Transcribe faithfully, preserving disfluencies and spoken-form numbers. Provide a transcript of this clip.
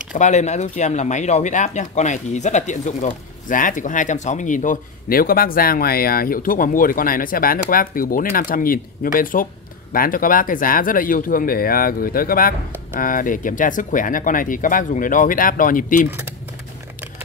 Các bác lên mã giúp cho em là máy đo huyết áp nhá. Con này thì rất là tiện dụng rồi. Giá chỉ có hai trăm sáu mươi nghìn thôi. Nếu các bác ra ngoài hiệu thuốc mà mua thì con này nó sẽ bán cho các bác từ bốn đến năm trăm nghìn. Nhưng bên shop bán cho các bác cái giá rất là yêu thương để gửi tới các bác để kiểm tra sức khỏe nha. Con này thì các bác dùng để đo huyết áp, đo nhịp tim.